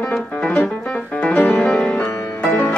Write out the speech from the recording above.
(no speech)